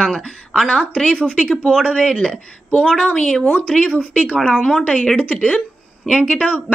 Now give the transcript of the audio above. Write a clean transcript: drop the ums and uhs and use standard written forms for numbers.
ஆனால் 350க்கு போடவே இல்லை. போடாமையேவும் 350க்கான அமௌண்ட்டை எடுத்துகிட்டு என்கிட்ட.